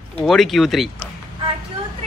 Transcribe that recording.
Audi Q3.